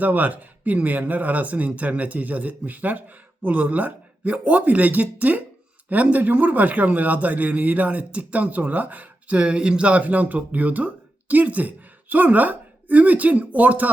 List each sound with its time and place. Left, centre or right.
0.0 s speech: right